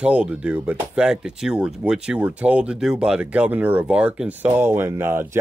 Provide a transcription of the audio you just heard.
Told to do, but the fact that you were what you were told to do by the governor of Arkansas and